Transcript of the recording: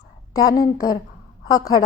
त्यानंतर हा खडा.